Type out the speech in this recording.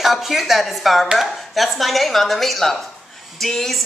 How cute that is, Barbara. That's my name on the meatloaf. Dee's.